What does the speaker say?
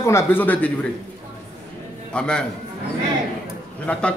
Qu'on a besoin d'être délivré. Amen. Je n'attends.